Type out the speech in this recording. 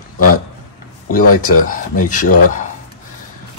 But we like to make sure.